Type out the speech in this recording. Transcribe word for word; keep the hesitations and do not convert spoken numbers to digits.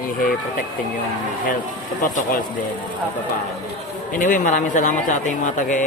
I-protectin yung health protocols din. Kahit papaano. Anyway, maraming salamat sa ating mga taga.